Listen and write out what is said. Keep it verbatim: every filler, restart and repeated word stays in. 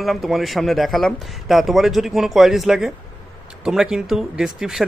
তোমাদের সামনে দেখালাম। তা তোমাদের যদি কোনো কোয়ারিজ লাগে, তোমরা কিন্তু ডেসক্রিপশান।